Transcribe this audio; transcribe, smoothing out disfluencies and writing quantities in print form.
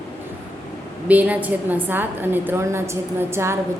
2ના છેદમાં 7 અને 3ના છેદમાં 4.